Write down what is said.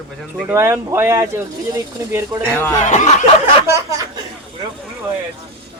ছোট ভাই এখন ভয়ে আছে, ওকে যদি এক্ষুনি বের করে দেয়। পুরো ফুল ভয়ে আছে।